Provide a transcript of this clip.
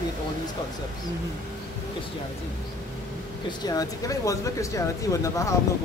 All these concepts. Christianity. Christianity. If it wasn't for Christianity, you would never have no.